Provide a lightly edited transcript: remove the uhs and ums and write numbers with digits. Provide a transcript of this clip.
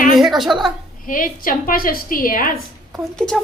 आणि हे कशाला? हे चंपाषष्ठी आहे आज. कोणती?